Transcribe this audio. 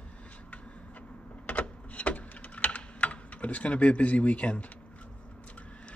But it's going to be a busy weekend.